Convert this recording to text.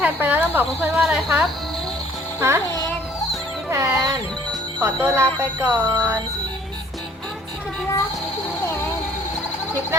ทนไปแล้วต้องบอกเพื่อนๆว่าอะไรครับ ฮะ พี่แทน ขอตัวลาไปก่อน คลิปหน้าพี่แทน คลิปหน้า